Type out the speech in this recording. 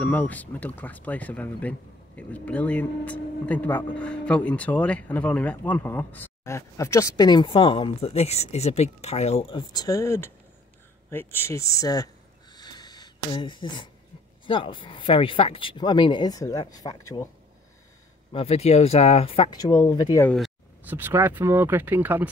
The most middle class place I've ever been. It was brilliant. I'm thinking about voting Tory, and I've only met one horse. I've just been informed that this is a big pile of turd, which is it's not very factual. I mean, it is, that's factual. My videos are factual videos. Subscribe for more gripping content.